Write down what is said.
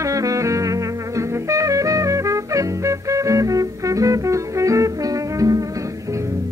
(no speech)